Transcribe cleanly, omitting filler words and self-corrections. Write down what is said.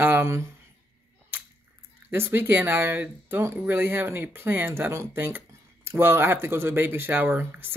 This weekend, I don't really have any plans, I don't think. Well, I have to go to a baby shower.